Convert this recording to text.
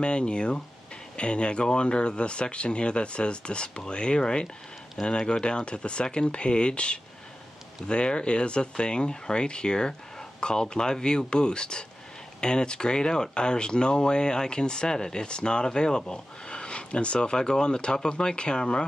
Menu, and I go under the section here that says display, right? And I go down to the second page. There is a thing right here called LiveView Boost, and it's grayed out. There's no way I can set it. It's not available. And so if I go on the top of my camera,